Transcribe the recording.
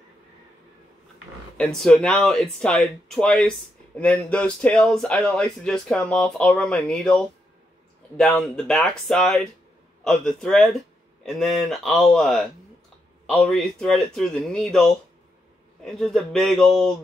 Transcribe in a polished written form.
And so now it's tied twice, and then those tails, I don't like to just cut them off. I'll run my needle down the back side of the thread, and then I'll re-thread it through the needle, and just a big old